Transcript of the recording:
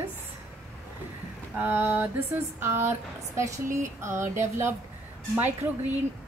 This is our specially developed microgreen